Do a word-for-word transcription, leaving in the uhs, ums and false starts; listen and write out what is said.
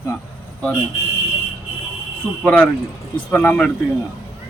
தான் பாருங்கள், சூப்பராக இருக்குது. மிஸ் பண்ணாமல் எடுத்துக்கோங்க.